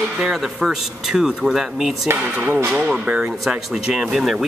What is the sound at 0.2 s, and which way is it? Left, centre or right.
Speech, centre.